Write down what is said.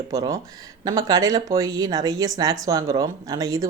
போகிறோம். நம்ம கடையில் போய் நிறைய ஸ்நாக்ஸ் வாங்குகிறோம். ஆனால் இது